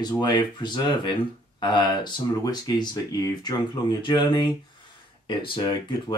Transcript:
Is a way of preserving some of the whiskies that you've drunk along your journey. It's a good way.